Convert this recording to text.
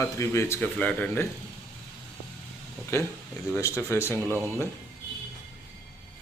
3 BHK flat అండి. Okay, ఇది west ఫేసింగ్లో ఉంది.